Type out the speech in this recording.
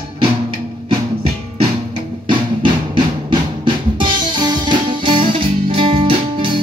(no speech)